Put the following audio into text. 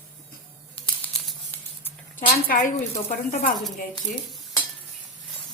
छान काळी होईल तोपर्यंत भाजून घ्यायची.